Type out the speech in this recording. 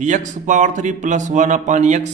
X power 3 plus 1 upon x।